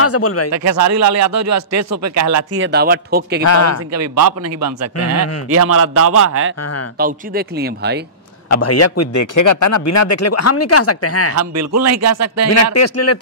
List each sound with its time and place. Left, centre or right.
0.0 s speech: left
0.5 s speech: right
2.6 s speech: right
3.4 s speech: left
3.9 s speech: right
6.6 s a man's voice: left
7.0 s speech: right
8.5 s a man's voice: left
11.3 s speech: right
12.7 s a man's voice: left